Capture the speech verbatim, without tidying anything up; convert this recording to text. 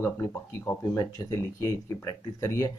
अपनी पक्की कॉपी में अच्छे से लिखिए, इसकी प्रैक्टिस करिए।